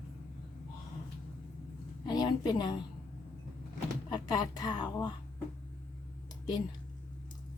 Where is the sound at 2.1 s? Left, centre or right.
Centre.